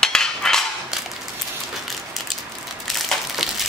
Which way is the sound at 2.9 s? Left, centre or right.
Centre.